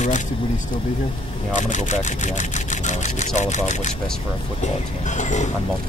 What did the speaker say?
Arrested, would he still be here? You know, I'm going to go back again. You know, it's all about what's best for our football team on multiple.